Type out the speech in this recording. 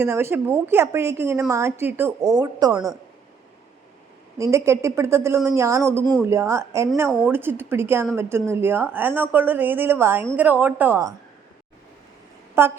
പക്ഷെ ബൂക്കി അപ്പോഴേക്കും ഇങ്ങനെ മാറ്റിയിട്ട് ഓട്ടമാണ്. നിന്റെ കെട്ടിപ്പിടുത്തത്തിലൊന്നും ഞാൻ ഒതുങ്ങൂല, എന്നെ ഓടിച്ചിട്ട് പിടിക്കാനൊന്നും പറ്റുന്നില്ല എന്നൊക്കെ ഉള്ള രീതിയിൽ ഭയങ്കര ഓട്ടമാണ്.